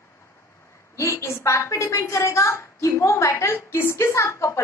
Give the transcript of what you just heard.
ये इस बात पे डिपेंड करेगा कि वो मेटल किसके साथ कपल।